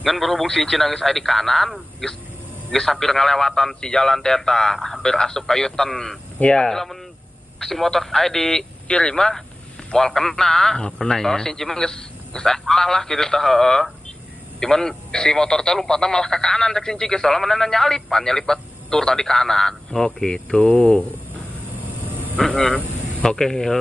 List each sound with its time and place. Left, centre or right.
0.0 s a man's voice: centre
2.7 s speech: centre; by 6.8 s left
7.6 s speech: centre
8.8 s speech: left
9.1 s a man's voice: centre
20.4 s speech: left
23.2 s speech: centre